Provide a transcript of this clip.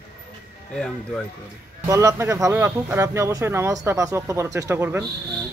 এই আমি দোয়াই করি। তো আল্লাহ আপনাকে ভালো রাখুক, আর আপনি অবশ্যই নামাজটা পাঁচ ওয়াক্ত পড়ার চেষ্টা করবেন। হ্যাঁ।